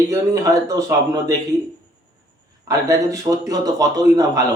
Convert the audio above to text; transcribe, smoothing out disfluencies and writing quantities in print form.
এই জন্যই হয়তো স্বপ্ন দেখি। আর এটা যদি সত্যি হতো কতই না ভালো।